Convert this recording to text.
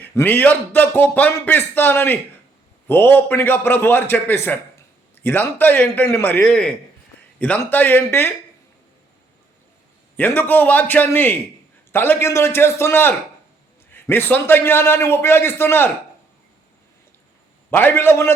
మీ యొద్దకు పంపిస్తానని ఓపెన్గా ప్రభువారు చెప్పేశారు. ఇదంతా ఏంటండి మరి? ఇదంతా ఏంటి? ఎందుకు వాక్యాన్ని తలకిందులు చేస్తున్నారు? మీ సొంత జ్ఞానాన్ని ఉపయోగిస్తున్నారు. బైబిల్లో ఉన్న